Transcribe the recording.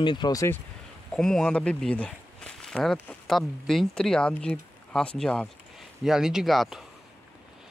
Pra vocês como anda a bebida. Galera, tá bem triado de raça de aves. E ali de gato.